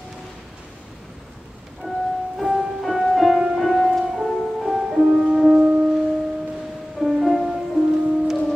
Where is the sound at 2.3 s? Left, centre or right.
Centre.